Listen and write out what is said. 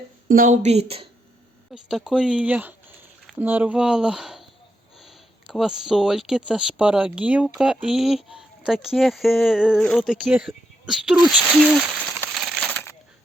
На обід. Ось такої я нарвала квасольки, це шпарагівка і отаких стручків.